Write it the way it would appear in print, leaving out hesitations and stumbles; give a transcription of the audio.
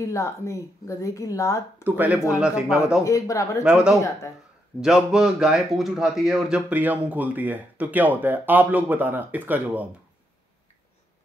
नहीं, गधे की लात। तू पहले बोलना सीख, मैं बताऊं? एक बराबर मैं बताऊं? जाता है। जब गाय पूंछ उठाती है और जब प्रिया मुंह खोलती है तो क्या होता है? आप लोग बताना इसका जवाब।